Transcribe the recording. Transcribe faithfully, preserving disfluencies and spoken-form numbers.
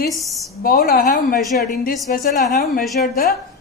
This bowl I have measured, in this vessel I have measured the